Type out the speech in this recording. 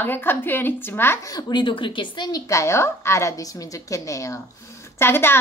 과격한 표현이지만 우리도 그렇게 쓰니까요. 알아두시면 좋겠네요. 자, 그 다음.